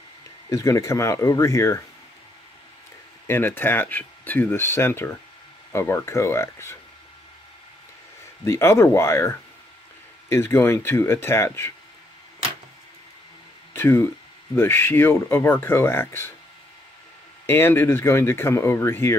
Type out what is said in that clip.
is going to come out over here and attach to the center of our coax. The other wire is going to attach to the shield of our coax, and it is going to come over here.